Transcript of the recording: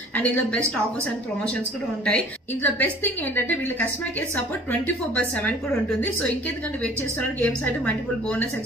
And ఇందులో best offers and promotions కూడా ఉంటాయి. ఇందులో బెస్ట్ థింగ్ ఏంటంటే వీళ్ళ customer care support 24/7 కూడా ఉంటుంది. సో ఇంకెందుకంటే వెయిట్ చేస్తున్నారు, గేమ్స్ అయితే మల్టిపుల్ బోనస్.